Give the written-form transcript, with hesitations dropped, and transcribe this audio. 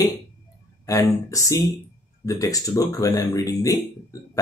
And see the textbook when I am reading the